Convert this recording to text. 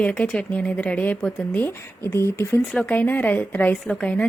బీరకాయ చట్నీ అనేది రెడీ అయిపోతుంది. ఇది టిఫిన్స్లోకైనా రైస్లోకైనా.